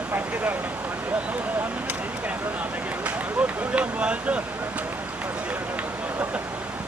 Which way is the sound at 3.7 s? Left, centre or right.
Centre.